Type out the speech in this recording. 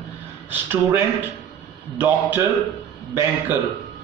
Student, doctor, banker.